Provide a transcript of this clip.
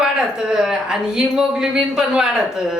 वाढत आणि हिमोग्लोबिन पण वाढत.